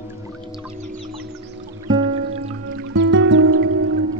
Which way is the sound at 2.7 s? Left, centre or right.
Right.